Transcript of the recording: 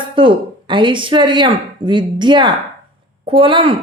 ఐశ్వర్యం, విద్య, కులం.